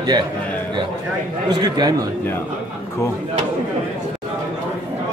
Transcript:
Yeah. It was a good game though. Yeah. Cool.